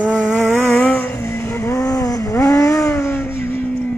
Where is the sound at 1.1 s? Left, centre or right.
Left.